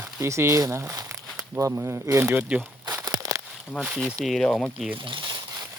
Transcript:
ตี 4 นะครับ ว่ามื้ออื่นหยุดอยู่ ประมาณตี 4 ได้ออกมากรีดนะครับ